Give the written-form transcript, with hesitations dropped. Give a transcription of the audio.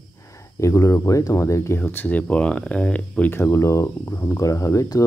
এগুলোর উপরে তোমাদেরকে হচ্ছে যে পরীক্ষাগুলো গ্রহণ করা হবে। তো।